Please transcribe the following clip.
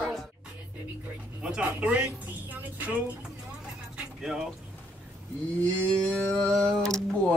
One time. 3, 2, yo. Yeah, boy.